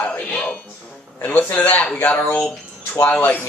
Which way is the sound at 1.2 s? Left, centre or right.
Left.